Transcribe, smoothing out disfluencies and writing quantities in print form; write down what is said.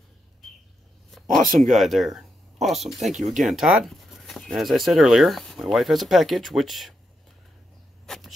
Awesome guy there. Awesome. Thank you again, Todd. As I said earlier, my wife has a package, which